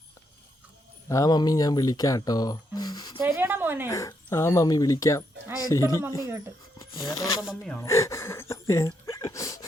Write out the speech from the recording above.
ആ മമ്മി, ഞാൻ വിളിക്കാം കേട്ടോ. ശരിയടാ മോനെ. ആ മമ്മി, വിളിക്കാം. ആ, എടുത്തോളാം മമ്മി കേട്ട്. ഏതോടെ മമ്മിയാണോ?